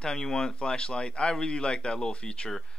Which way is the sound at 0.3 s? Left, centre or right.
Left.